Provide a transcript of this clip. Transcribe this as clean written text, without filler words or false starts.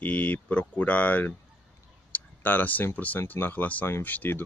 E procurar estar a 100% na relação investido.